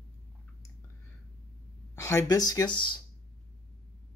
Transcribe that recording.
Hibiscus.